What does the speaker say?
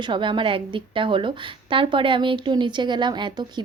সবে আমার একদিকটা হলো। তারপরে আমি একটু নিচে গেলাম, এত খিদে।